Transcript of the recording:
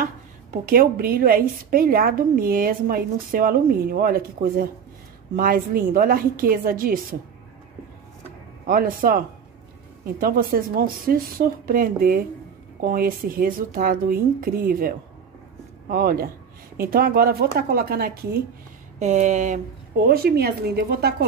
Porque o brilho é espelhado mesmo aí no seu alumínio. Olha que coisa mais linda, olha a riqueza disso. Olha só. Então, vocês vão se surpreender com esse resultado incrível. Olha. Então, agora eu vou tá colocando aqui. Hoje, minhas lindas, eu vou tá